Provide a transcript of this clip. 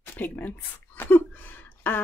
Pigments.